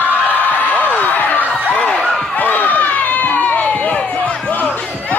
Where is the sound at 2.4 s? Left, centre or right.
Left.